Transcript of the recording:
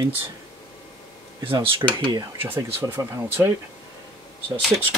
Is another screw here, which I think is for the front panel too. So 6